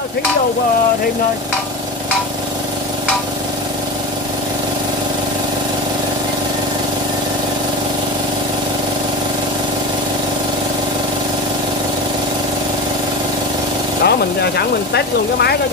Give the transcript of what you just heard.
Khí vô thêm thôi. Đó, mình sẵn mình test luôn cái máy đó.